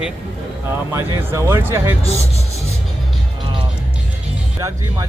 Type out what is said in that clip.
माझे जवळचे आहेत खूप. चिरागजी माझे.